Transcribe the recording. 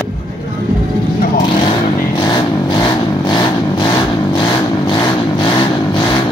กระบอกรุ่นนี้